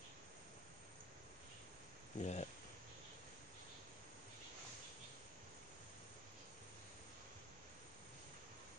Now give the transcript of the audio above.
Yeah.